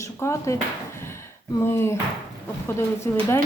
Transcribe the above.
Шукати. Ми обходили цілий день.